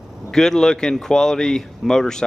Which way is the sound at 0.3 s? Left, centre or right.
Centre.